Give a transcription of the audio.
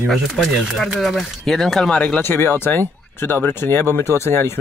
Mimo że w panierze. Bardzo dobre. Jeden kalmarek dla ciebie oceń. Czy dobry, czy nie, bo my tu ocenialiśmy.